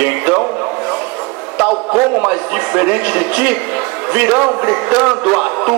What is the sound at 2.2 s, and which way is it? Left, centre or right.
A man's voice, right.